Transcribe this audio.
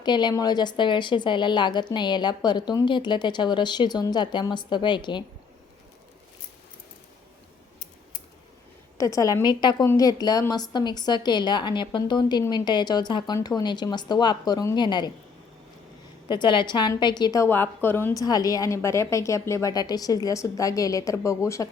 केल्यामुळे जास्त वेळ शिजायला लागत नाही. याला परतून घेतलं, त्याच्यावरच शिजून जात्या मस्तपैकी. तर चला मीठ टाकून घेतलं, मस्त मिक्स केलं आणि आपण 2-3 मिनटं याच्यावर झाकण ठेवून याची मस्त वाफ करून घेणार आहे. तर चला छानपैकी इथं वाफ करून झाली आणि बऱ्यापैकी आपले बटाटे शिजलेसुद्धा गेले. तर बघू शकता.